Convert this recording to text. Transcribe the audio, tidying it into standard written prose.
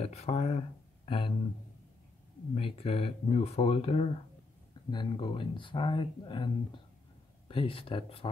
That file and make a new folder, and then go inside and paste that file.